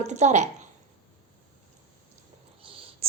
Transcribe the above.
ಮಾಡುತ್ತಿದ್ದಾರೆ.